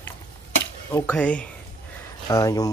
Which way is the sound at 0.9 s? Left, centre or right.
Centre.